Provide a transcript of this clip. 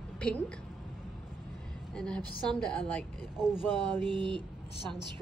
pink, and I have some that are like overly sun.